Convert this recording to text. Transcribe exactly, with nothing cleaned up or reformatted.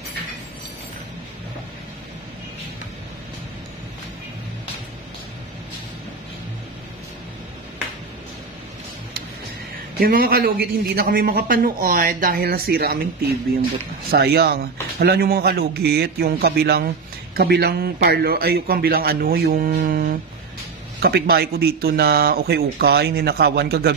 Yung mga kalugit, hindi na kami makapanood dahil nasira aming T V. Sayang. Alam nyo mga kalugit, yung kabilang, kabilang parlor, ay yung kabilang ano, yung kapitbahay ko dito na ukay-ukay, ninakawan kagabi.